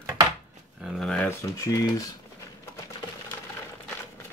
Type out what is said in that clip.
And then I add some cheese.